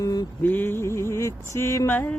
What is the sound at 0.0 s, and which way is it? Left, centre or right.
Mantra, left.